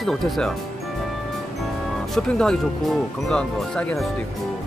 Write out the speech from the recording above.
못했어요. 쇼핑도 하기 좋고 건강한 거 싸게 살 수도 있고.